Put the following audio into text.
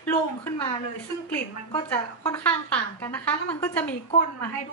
โล่งขึ้นมาเลย ซึ่งกลิ่นมันก็จะค่อนข้างต่างกันนะคะ แล้วมันก็จะมีก้นมาให้